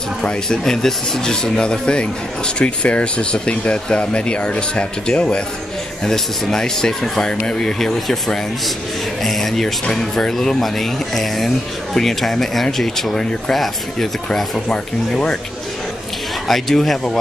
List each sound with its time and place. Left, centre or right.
0.2 s speech: centre
14.7 s speech: centre
16.4 s speech: centre